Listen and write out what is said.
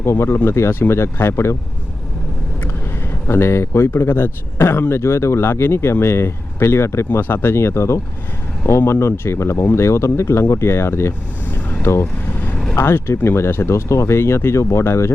કોઈ મતલબ નથી, હસી મજાક થાય પડ્યો. અને કોઈ પણ કદાચ અમને જોઈએ તો એવું લાગે નહીં કે અમે પહેલી વાર ટ્રીપમાં સાથે જઈએ અથવા તો ઓમ અનનોન છે, મતલબ ઓમ તો એવો તો નથી કે લંગોટિયા યાર છે. તો આ જ ટ્રીપની મજા છે દોસ્તો. હવે અહીંયાથી જો બોર્ડ આવ્યો છે.